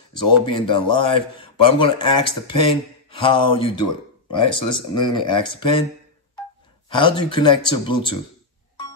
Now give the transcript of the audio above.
It's all being done live, but I'm going to ask the Ping how you do it, right? So let me ask the Ping, how do you connect to Bluetooth?